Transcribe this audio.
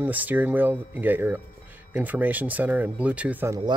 The steering wheel, you get your information center and Bluetooth on the left.